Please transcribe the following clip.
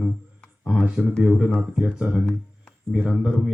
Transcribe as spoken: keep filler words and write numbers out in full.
ఆ ఆశను దేవుడు నాకు తీర్చాలని మీరందరూ.